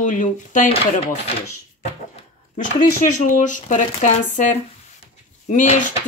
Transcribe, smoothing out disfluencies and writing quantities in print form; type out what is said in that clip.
Julho tem para vocês. Meus queridos seres de luz, para Câncer, mês